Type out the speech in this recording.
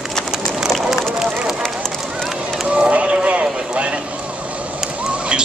Roger roll, Atlantic.